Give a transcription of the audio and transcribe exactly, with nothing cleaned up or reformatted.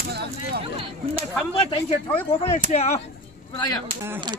来看不挣钱，超一过分来吃啊！不大爷。